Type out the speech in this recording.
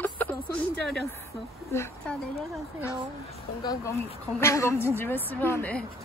손 저렸어. 자, 내려가세요. 건강검진 좀 했으면 하네.